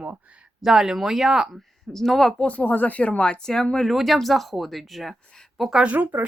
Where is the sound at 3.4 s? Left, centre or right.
Centre.